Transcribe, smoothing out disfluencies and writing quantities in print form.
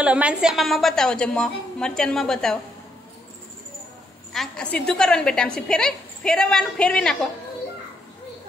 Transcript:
ચલો માનસી, આમાં મ બતાવો છો, મ મરચાં મ બતાવો. આ સીધું કરવાનું બેટા, આમ ફેરવવાનું, ફેરવી નાખો.